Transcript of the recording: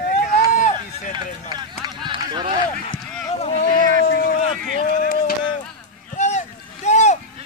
Τις έντρες μας. Τώρα.